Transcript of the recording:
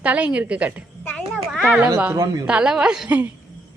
தலை எங்க இருக்கு காட்டு. தலைவா. தலைவா.